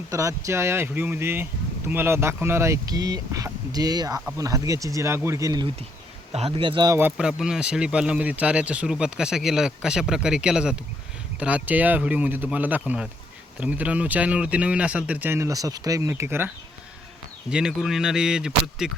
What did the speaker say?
तर आजच्या या व्हिडिओमध्ये तुम्हाला दाखवणार आहे की जे आपण हादग्याची जी लागवड केलेली होती, तर हादग्याचा वापर आपण शेळीपालनामध्ये चाऱ्याच्या स्वरूपात कशा प्रकारे केला जातो, तर आजच्या या व्हिडिओमध्ये तुम्हाला दाखवणार आहे. तर मित्रांनो, चॅनलवरती नवीन असाल तर चॅनलला सबस्क्राईब नक्की करा, जेणेकरून येणारे जे प्रत्येक.